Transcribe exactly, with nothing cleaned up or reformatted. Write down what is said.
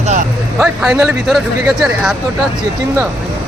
ভাই ফাইনালি ভিতরে ঢুকে গেছে, আর এতটা চেকিং না।